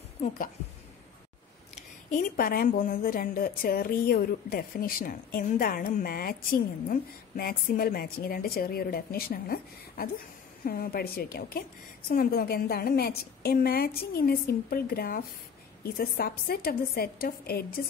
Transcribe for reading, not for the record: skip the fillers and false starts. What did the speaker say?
നോക്കാം. ഇനി പറയാൻ പോകുന്നത് രണ്ട് ചെറിയ ഒരു ഡെഫിനിഷനാണ്. എന്താണ് മാച്ചിങ് എന്നും മാക്സിമൽ മാച്ചിങ്, രണ്ട് ചെറിയൊരു ഡെഫിനിഷനാണ്. അത് പഠിച്ചു വെക്കാം. ഓക്കെ, സോ നമുക്ക് നോക്കാം എന്താണ് matching. A matching in a simple graph is a subset of the set of edges.